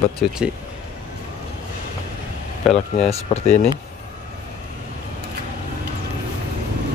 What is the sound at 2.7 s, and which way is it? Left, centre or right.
Speech, left.